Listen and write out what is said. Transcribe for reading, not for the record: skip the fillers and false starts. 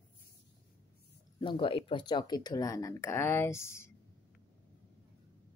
Nunggu Ibu Coki dolanan, guys.